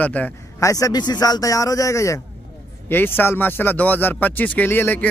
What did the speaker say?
है। ऐसा भी इसी साल तैयार हो जाएगा ये इस साल माशाल्लाह 2025 के लिए, लेकिन।